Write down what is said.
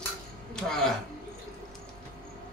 Ah.